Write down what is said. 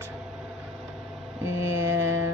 And